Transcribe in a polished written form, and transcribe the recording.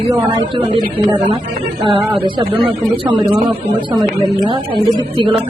ഓണായിട്ട് കൊണ്ടിരിക്കുന്നുണ്ടായിരുന്നു. അത് ശബ്ദം നോക്കുമ്പോൾ ചുമരുമ നോക്കുമ്പോൾ ചുമരുമെന്ന് അതിന്റെ ഭിത്തികളൊക്കെ.